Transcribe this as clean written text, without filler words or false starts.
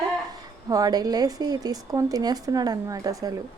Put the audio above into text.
వాడు వెళ్ళేసి తీసుకొని తినేస్తున్నాడు అనమాట అసలు.